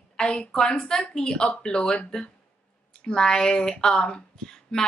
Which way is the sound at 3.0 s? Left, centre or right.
Centre.